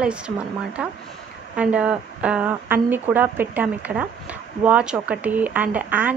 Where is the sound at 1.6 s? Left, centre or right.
Centre.